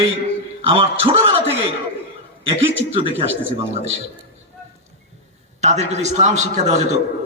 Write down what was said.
আমার ছোটবেলা থেকে একই চিত্র দেখে আসতেছি বাংলাদেশে। তাদেরকে যদি ইসলাম শিক্ষা দেওয়া যেত।